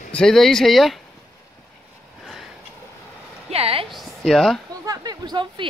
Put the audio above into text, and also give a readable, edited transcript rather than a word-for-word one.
See these here? Yes. Yeah. Well, that bit was obvious.